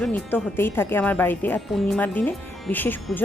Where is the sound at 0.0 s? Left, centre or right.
Centre.